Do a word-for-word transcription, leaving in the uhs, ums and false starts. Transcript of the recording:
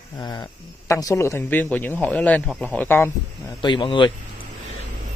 à, tăng số lượng thành viên của những hội đó lên hoặc là hội con, à, tùy mọi người.